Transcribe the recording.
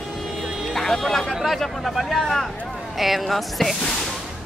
Por la catracha, por la baleada. No sé.